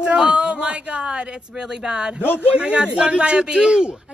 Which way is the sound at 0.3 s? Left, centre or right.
Right.